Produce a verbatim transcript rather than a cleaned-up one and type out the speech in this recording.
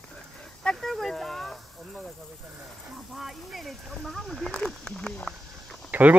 딱 들고 있어. 엄마가 잡으셨네. 봐봐, 인내를 엄마 하면 된다. 결국.